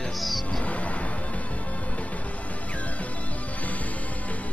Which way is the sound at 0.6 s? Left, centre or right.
Left.